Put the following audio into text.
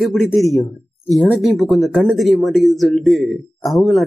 எப்படி தெரியும், எனக்கு இப்போ கொஞ்சம் கண்ணு தெரிய மாட்டேங்குதுன்னு சொல்லிட்டு அவங்கள.